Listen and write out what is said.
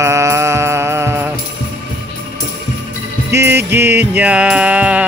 Giginya.